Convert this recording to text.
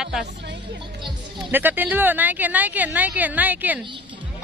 Atas. Deketin dulu, naikin, naikin, naikin, naikin.